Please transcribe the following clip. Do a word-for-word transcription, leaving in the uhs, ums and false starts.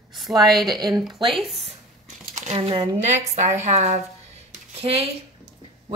Slide in place. And then next I have K.